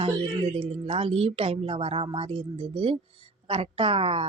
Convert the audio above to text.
இருந்தது இல்லைங்களா? லீவ் டைமில் வரா மாதிரி இருந்தது. கரெக்டாக.